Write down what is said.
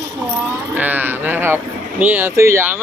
นะครับ นี่ซื้อยา